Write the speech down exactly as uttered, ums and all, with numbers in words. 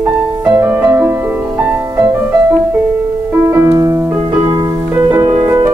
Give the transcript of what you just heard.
(no speech)